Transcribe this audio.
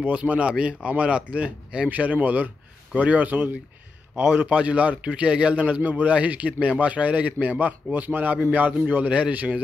Osman abi Amaratlı hemşerim olur. Görüyorsunuz Avrupacılar, Türkiye'ye geldiniz mi buraya hiç gitmeyin. Başka yere gitmeyin. Bak Osman abim yardımcı olur her işinize.